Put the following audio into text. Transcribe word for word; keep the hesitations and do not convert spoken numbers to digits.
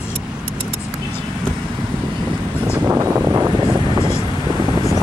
(no speech)